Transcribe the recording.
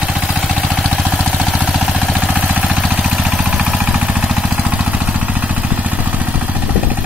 (no speech)